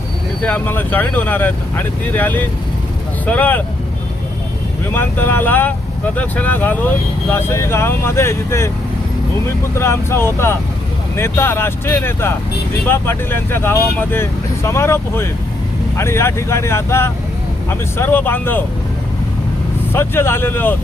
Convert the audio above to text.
तिथे आम्हाला जॉईंट होणार आहेत आणि ती रॅली सरळ विमानतळाला प्रदक्षिणा घालून जासई गावामध्ये, जिथे भूमिपुत्र आमचा होता नेता, राष्ट्रीय नेता दिबा पाटील यांच्या गावामध्ये समारोप होईल. आणि या ठिकाणी आता आम्ही सर्व बांधव सज्ज झालेलो आहोत.